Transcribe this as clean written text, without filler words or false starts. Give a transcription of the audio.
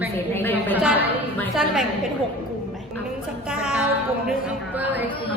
อาจารย์แบ่งเป็นหกกลุ่มไหมกลุ่มหนึ่ง Scout กลุ่มหนึ่ง